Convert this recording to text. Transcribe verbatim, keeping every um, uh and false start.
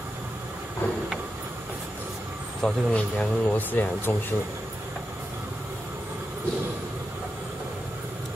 找这个两个螺丝眼中心。